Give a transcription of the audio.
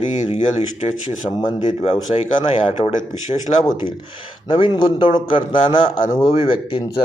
Real इस्टेटशी संबंधित व्यावसायिकांना या आठवड्यात विशेष लाभ होतील. नवीन गुंतवणूक करताना अनुभवी व्यक्तींचा.